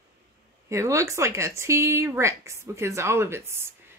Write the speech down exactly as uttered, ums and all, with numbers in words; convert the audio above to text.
It looks like a T-Rex because all of its